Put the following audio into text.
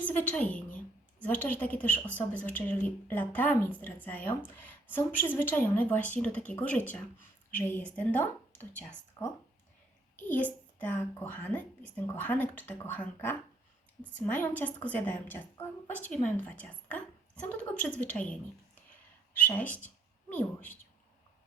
Przyzwyczajenie. Zwłaszcza że takie też osoby, zwłaszcza jeżeli latami zdradzają, są przyzwyczajone właśnie do takiego życia, że jest ten dom, to ciastko i jest ta kochanek, jest ten kochanek czy ta kochanka, więc mają ciastko, zjadają ciastko, właściwie mają dwa ciastka, są do tego przyzwyczajeni. 6. Miłość.